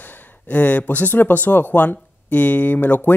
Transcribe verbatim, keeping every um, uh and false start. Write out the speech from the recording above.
Eh, pues esto le pasó a Juan y me lo cuenta.